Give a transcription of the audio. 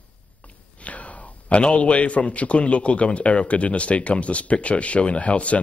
And all the way from Chukun local government area of Kaduna State comes this picture showing a health center.